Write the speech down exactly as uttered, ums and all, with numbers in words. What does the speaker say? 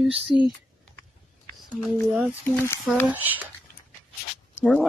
Juicy. So that's more fresh. We're